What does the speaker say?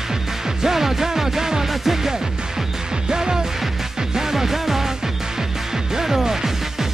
Come on, come on, come on, now kick it. Come on, come on, come on. You know.